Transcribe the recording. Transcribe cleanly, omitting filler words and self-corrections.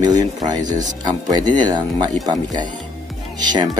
Million prizes ang pwede nilang maipamigay. Siyempre,